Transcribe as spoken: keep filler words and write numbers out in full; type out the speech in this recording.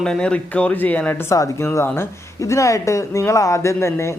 തന്നെ റിക്കവറി ചെയ്യാനായിട്ട് സാധിക്കുന്നതാണ്. ഇതിനായിട്ട് നിങ്ങൾ ആദ്യം തന്നെ.